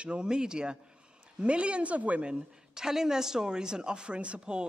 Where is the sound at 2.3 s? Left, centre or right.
Centre.